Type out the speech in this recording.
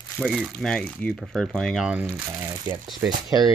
What mat you prefer playing on, if you have space to carry.